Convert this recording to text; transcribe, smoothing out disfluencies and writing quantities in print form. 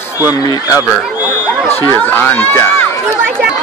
Swim meet ever. And she is on deck.